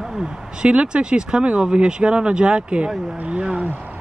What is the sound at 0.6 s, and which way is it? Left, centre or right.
Speech, right.